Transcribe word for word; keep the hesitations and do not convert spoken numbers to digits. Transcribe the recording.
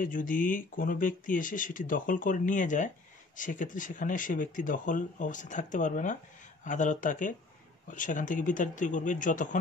যদি কোনো ব্যক্তি এসে সেটি দখল করে নিয়ে যায়, সেক্ষেত্রে সেখানে সে ব্যক্তি দখল অবস্থায় থাকতে পারবে না, আদালত তাকে সেখান থেকে বিতাড়িত করবে যতক্ষণ।